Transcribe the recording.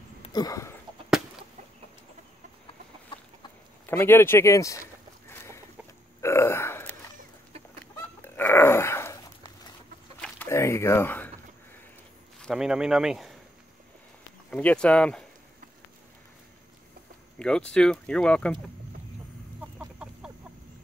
Come and get it, chickens. There you go. Nummy, nummy, nummy. Come and get some. Goats too. You're welcome.